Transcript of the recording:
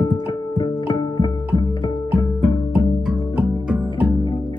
(no speech)